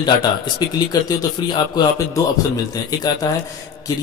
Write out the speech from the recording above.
Data, इस पर click करते हो तो फिर आपको यहाँ पे दो ऑप्शन मिलते हैं। एक आता है।